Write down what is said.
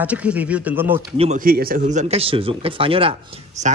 Trước khi review từng con một, như mọi khi em sẽ hướng dẫn cách sử dụng, cách phá nhớt ạ. Sáng.